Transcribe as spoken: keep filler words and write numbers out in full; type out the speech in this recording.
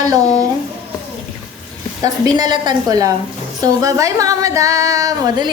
Talong. Tapos binalatan ko lang. So, bye-bye mga madam! Madali.